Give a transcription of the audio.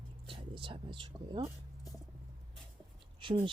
자리 잡아주고요.